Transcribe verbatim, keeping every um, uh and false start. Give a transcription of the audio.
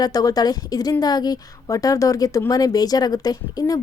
ತಗೊಳ್ತಾಳೆ. ಇದರಿಂದಾಗಿ ವಟಾರದವ್ರಿಗೆ ತುಂಬಾ ಬೇಜಾರಾಗುತ್ತೆ. ಇನ್ನು.